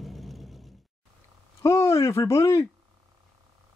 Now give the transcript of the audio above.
Hi, everybody.